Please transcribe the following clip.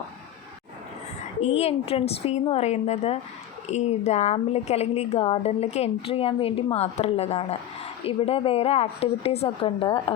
ഈ entrance fee എന്ന് പറയുന്നത് ഈ ഡാമിലേക്ക് അല്ലെങ്കിൽ ഈ ഗാർഡനിലേക്ക് എൻട്രി ചെയ്യാൻ വേണ്ടി മാത്രമുള്ളതാണ്. ഇവിടെ വേറെ ആക്ടിവിറ്റീസൊക്കെ ഉണ്ട്.